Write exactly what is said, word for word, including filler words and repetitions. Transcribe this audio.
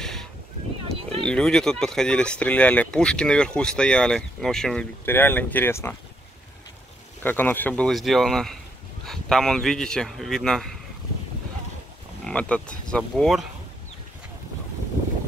Люди тут подходили, стреляли, пушки наверху стояли. Ну, в общем, реально интересно, как оно все было сделано. Там, он, видите, видно этот забор.